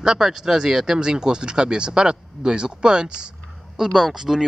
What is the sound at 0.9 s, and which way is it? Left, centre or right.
Speech, right.